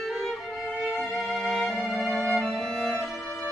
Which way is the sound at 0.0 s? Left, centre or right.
Centre.